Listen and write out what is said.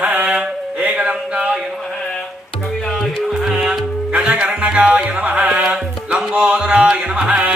ఏకదంతాయ నమః, కపిలాయ నమః, గజకర్ణకాయ నమః, లంబోదరాయ నమః.